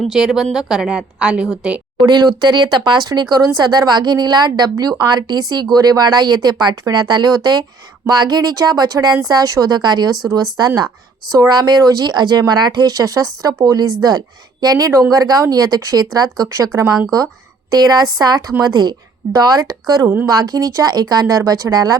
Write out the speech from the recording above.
जेरबंद करण्यात आले होते. पुढील उत्तरीय तपासणी करून सदर वाघिणीला WRTC Gorewada येथे पाठविण्यात आले होते. वाघिणीच्या बछड्यांचा शोधकार्य सुरू असताना 16 मे रोजी अजय मराठे सशस्त्र पोलीस दल यांनी डोंगरगाव नियतक्षेत्रात कक्ष क्रमांक 1360 मध्ये डॉर्ट करून वाघिणीच्या एका नर बछड्याला.